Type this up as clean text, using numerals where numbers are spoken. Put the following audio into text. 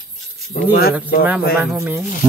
นี่เราสิมาบ่มาเฮาแม่